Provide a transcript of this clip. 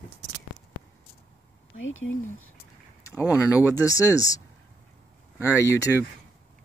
Why are you doing this? I want to know what this is. Alright, YouTube.